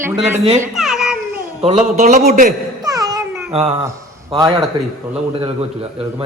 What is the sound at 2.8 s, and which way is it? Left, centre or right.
Music, centre.